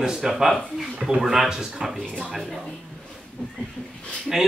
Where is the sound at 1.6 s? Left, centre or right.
Centre.